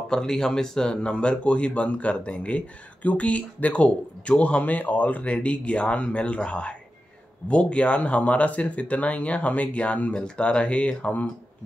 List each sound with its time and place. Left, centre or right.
0.1 s speech: centre; by 10.2 s left
10.2 s speech: left